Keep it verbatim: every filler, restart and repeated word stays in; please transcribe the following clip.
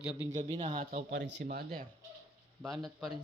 Gabing-gabi na, hataw pa rin si Mother. Banat pa rin.